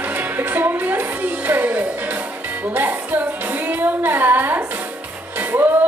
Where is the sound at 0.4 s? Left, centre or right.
Right.